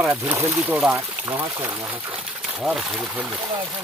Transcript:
ধরে ফেলবি তো ওটা। মহাশয় মহাশয়। ধর ধরে ফেলবি।